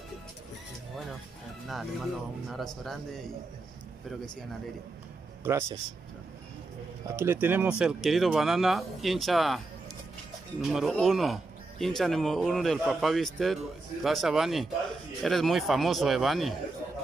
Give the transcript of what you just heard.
Bueno, nada, les mando un abrazo grande y espero que sigan alegría. Gracias. Aquí le tenemos el querido Banana, hincha número uno del Papá Viste. Gracias, Bani. Eres muy famoso, Bani.